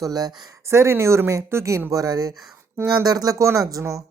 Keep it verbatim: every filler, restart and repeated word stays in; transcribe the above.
சொல்ல, சரின்னு இவருமே தூக்கின்னு போகிறாரு. அந்த இடத்துல கோனாக்ஜுனும்.